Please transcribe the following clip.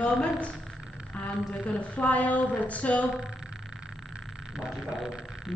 Moment, and we're going to fly over to Magic Island.